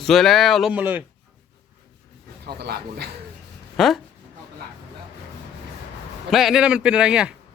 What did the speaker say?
สวยแล้วล้มมาเลย เข้าตลาดหมดแล้ว ฮะ เข้าตลาดหมดแล้ว ไม่อันนี้นะมันเป็นอะไรเงี้ย